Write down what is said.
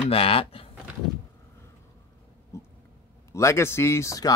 That Legacy Sky.